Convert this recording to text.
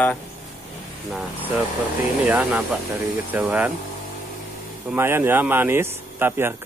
Nah, seperti ini ya, nampak dari kejauhan. Lumayan ya, manis, tapi harga.